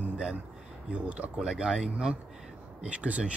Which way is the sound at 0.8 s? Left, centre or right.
Right.